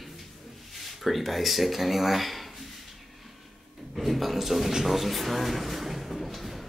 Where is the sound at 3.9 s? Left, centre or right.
Centre.